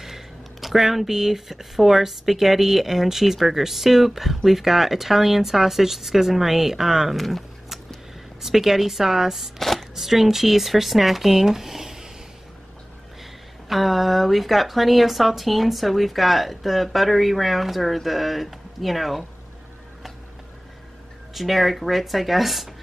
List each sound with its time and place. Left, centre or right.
0.0 s a woman's voice: centre
9.6 s shuffling cards: centre
9.9 s speech: centre
13.7 s speech: centre
21.4 s speech: centre